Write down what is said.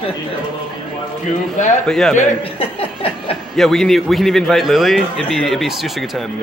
But yeah, man. Yeah, we can even invite Lily. It'd be such a good time.